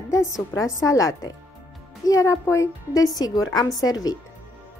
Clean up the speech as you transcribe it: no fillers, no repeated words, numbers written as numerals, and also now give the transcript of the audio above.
Deasupra salatei. Iar apoi, desigur, am servit.